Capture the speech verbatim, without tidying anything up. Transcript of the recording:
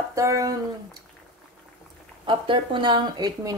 After, after po ng eight minutes,